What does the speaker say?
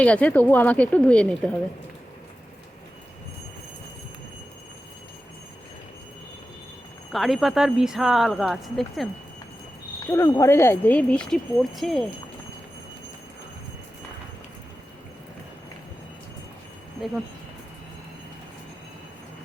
গেছে, তবু আমাকে একটু ধুয়ে নিতে হবে। কারি পাতার বিশাল গাছ দেখছেন। চলুন ঘরে যাই, যেই বৃষ্টি পড়ছে দেখুন।